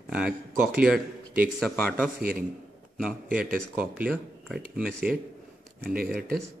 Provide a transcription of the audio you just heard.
Cochlea takes a part of hearing. Now here it is cochlea, right? You may see it, and here it is.